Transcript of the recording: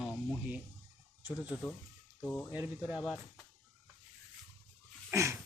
মুহি ছোট ছোট। তো এর ভিতরে আবার।